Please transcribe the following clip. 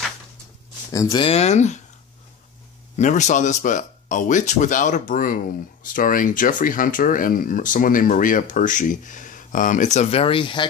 And then, never saw this, but A Witch Without a Broom, starring Jeffrey Hunter and someone named Maria Perschy. It's a very